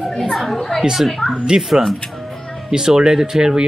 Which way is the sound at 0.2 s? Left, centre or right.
Centre.